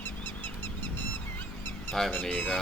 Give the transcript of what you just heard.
ท้ายวันนี้ก็